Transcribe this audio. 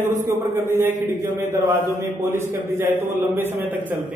अगर उसके ऊपर कर दी जाए, खिड़कियों में, दरवाजों में पॉलिश कर दी जाए तो वो लंबे समय तक चलते हैं।